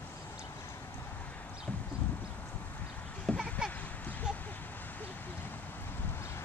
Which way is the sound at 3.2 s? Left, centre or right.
Centre.